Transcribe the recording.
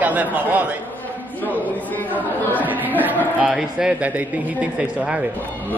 I left my wallet. He said that he thinks they still have it.